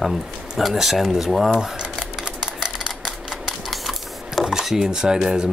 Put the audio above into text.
And this end as well. You see inside there's a